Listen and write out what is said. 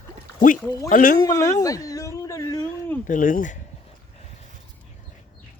อุ้ยปลาลึงปลาลึง ได้ลึงได้ลึง ปลาลึง